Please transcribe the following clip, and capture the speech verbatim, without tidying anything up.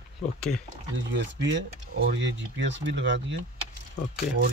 Okay. ये U S B है और ये G P S भी लगा दिया। ओके। और।